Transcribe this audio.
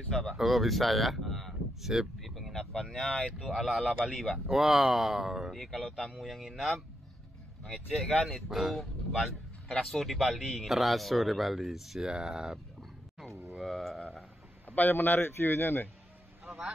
Bisa, Pak. Oh, bisa ya. Nah, sip. Di penginapannya itu ala-ala Bali, Pak. Wow. Jadi kalau tamu yang nginap mengecek kan itu teraso di Bali. Teraso di Bali, siap. Wah. Apa yang menarik view-nya nih? Apa, Pak?